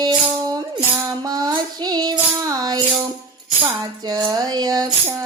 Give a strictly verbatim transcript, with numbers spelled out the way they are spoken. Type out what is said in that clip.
ઓમ નમઃ શિવાય. પાંચ. અક્ષર.